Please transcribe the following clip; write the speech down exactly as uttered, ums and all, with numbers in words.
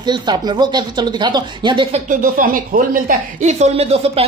Sharpener. वो कैसे, चलो दिखाता हूँ। यहाँ देख सकते हो दोस्तों हमें एक होल मिलता है। इस होल में दोस्तों।